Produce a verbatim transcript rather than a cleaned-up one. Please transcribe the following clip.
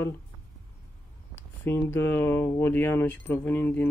Fiind o liană și provenind din